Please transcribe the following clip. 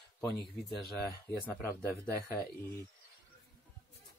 Po nich widzę, że jest naprawdę wdechę i